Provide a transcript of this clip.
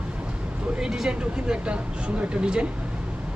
তো এই ডিজাইনটাও কিন্তু একটা সুন্দর একটা ডিজাইন।